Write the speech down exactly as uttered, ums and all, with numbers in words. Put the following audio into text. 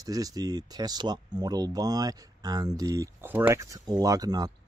This is the Tesla Model Y and the correct lug nut.